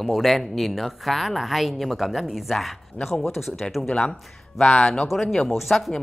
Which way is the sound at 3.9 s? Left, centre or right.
Left.